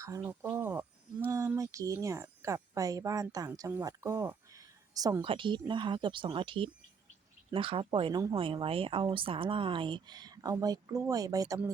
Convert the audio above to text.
แล้วก็เมื่อกี้เนี่ยกลับไปบ้านต่างจังหวัดก็2 อาทิตย์นะคะ เกือบ2 อาทิตย์ นะคะ ปล่อยน้องหอยไว้เอาสาหร่าย เอาใบกล้วยใบตำ